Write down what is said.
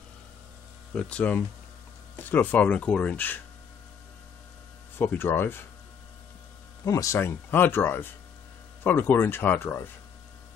But it's got a 5¼ inch floppy drive. What am I saying? Hard drive. 5¼ inch hard drive.